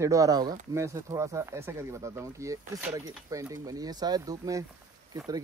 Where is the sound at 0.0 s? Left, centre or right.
Centre.